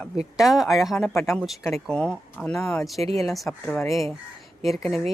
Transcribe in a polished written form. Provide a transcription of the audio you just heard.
விட்டால் அழகான பட்டாம்பூச்சி கிடைக்கும், ஆனால் செடியெல்லாம் சாப்பிட்ருவாரே. ஏற்கனவே.